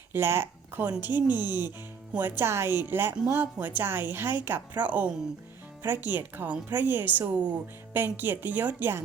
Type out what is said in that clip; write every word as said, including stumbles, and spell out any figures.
และคนที่มีหัวใจและมอบหัวใจให้กับพระองค์ พระเกียรติของพระเยซูเป็นเกียรติยศอย่าง